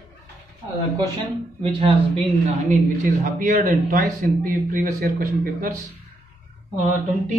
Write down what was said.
The question which has been, which is appeared in twice in previous year question papers. 20